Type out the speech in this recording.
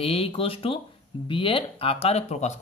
A equals to B এর আকারে প্রকাশ।